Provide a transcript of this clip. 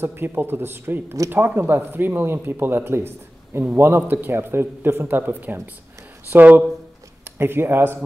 Of people to the street. We're talking about 3 million people at least in one of the camps. There's different type of camps. So if you ask